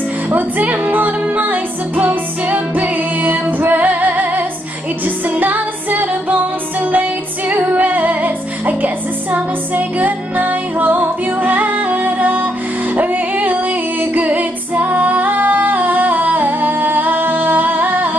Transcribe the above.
Well, damn, what am I supposed to be impressed? You're just another set of bones to lay to rest. I guess it's time to say goodnight. Hope you had a really good time.